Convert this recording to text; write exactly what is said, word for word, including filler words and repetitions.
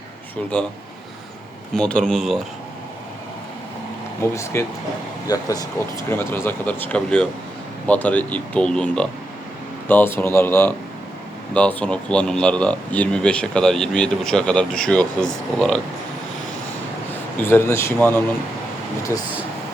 Şurada motorumuz var. Bu bisiklet yaklaşık otuz kilometre hıza kadar çıkabiliyor batarya ilk dolduğunda. Daha sonralarda, daha sonra kullanımlarda yirmi beşe kadar, yirmi yedi buçuğa kadar düşüyor hız olarak. Üzerinde Shimano'nun vites.